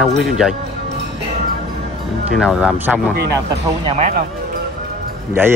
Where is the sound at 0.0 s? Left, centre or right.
Centre.